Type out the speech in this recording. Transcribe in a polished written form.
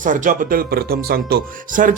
सर्जाबद्दल प्रथम सांगतो. सर्जा.